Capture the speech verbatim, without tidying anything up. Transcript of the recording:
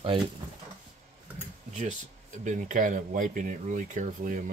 I just been kind of wiping it really carefully.